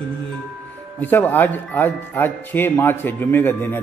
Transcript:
भाई साहब, आज 6 मार्च है, जुम्मे का दिन है।